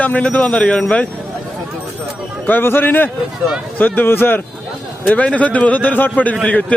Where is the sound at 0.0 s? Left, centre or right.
Left.